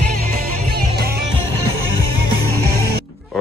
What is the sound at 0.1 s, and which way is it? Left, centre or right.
Music, right.